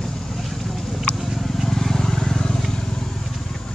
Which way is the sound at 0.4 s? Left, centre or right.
Centre.